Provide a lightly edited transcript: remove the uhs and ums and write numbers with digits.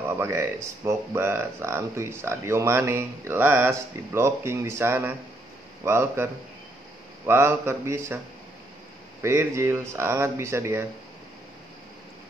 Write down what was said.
Apa guys, Pogba santuy, Sadio Mane jelas di blocking di sana. Walker bisa, Virgil sangat bisa dia.